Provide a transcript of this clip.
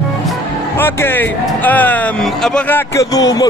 Ok, a barraca do meu